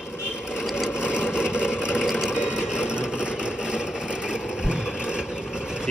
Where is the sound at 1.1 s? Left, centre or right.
Right.